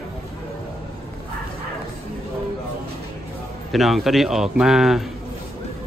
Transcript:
พี่น้องตอนนี้ออกมา